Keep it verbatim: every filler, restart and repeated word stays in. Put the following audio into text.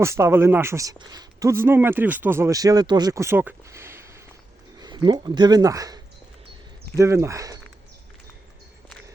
Поставили на щось. Тут знов метрів сто залишили теж кусок. Ну, дивина. Дивина.